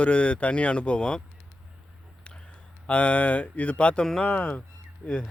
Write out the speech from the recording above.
ஒரு தனி அனுபவம். இது பார்த்தோம்னா.